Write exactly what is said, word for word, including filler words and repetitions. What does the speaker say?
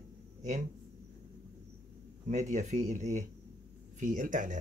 In media في الايه؟ في الاعلام.